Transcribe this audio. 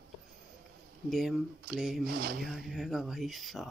Game play में मज़ा आ जाएगा भाई साहब।